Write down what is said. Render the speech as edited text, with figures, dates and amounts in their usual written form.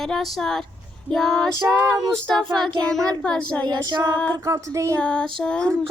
Aşar. Yaşa Mustafa Kemal Paşa yaşa. 46 değil. Yaşa.